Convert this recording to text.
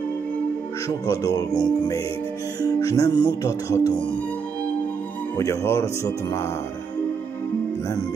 Sok a dolgunk még, s nem mutathatom, hogy a harcot már nem.